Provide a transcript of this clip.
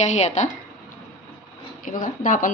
आहे आता. हे बघा, 10-15.